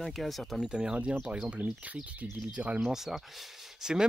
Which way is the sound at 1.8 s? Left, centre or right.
Right.